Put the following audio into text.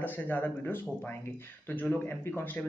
से ज़्यादा वीडियोस हो पाएंगे। तो जो लोग MP constable